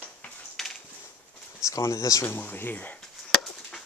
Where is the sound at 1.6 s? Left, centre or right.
Left.